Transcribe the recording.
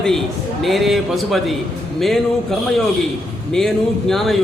నేనే పశుపతి, మేను కర్మయోగి, నేను జ్ఞానయోగి.